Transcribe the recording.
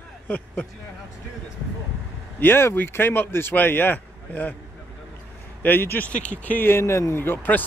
Did you know how to do this before? Yeah, we came up this way, yeah. Yeah. Yeah, you just stick your key in and you got to press